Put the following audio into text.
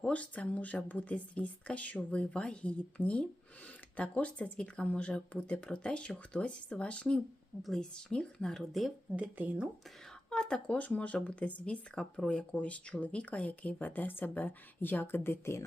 Також це може бути звістка, що ви вагітні. Також ця звістка може бути про те, що хтось з ваших ближніх народив дитину. А також може бути звістка про якогось чоловіка, який веде себе як дитина.